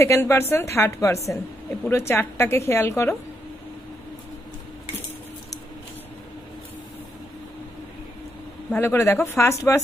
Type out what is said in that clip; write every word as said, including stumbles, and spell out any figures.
Second person, third person, এই পুরো চারটাকে খেয়াল করো, ভালো করে দেখো। First person.